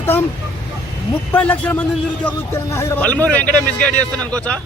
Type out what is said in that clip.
30 లక్షల మంది నిరుద్యోగులు తెలంగాణ హైదరాబాద్. బల్మూరి వెంకటే మిస్గైడ్ చేస్తున్నా అనుకోవచ్చా?